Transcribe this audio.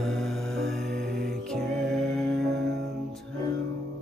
I can't help.